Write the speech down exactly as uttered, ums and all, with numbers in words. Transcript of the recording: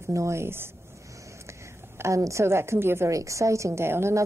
Noise. And so that can be a very exciting day. On another